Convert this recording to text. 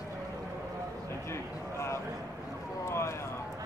Thank you. Before I